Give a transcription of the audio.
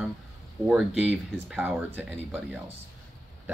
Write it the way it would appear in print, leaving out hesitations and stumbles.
Or gave his power to anybody else.